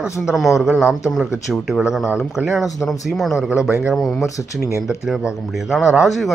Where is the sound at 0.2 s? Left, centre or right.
Centre.